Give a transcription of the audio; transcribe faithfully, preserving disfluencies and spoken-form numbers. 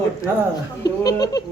हा. त्यामुळं.